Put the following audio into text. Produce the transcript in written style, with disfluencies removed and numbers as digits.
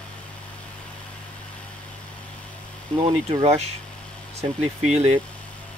No need to rush, simply feel it.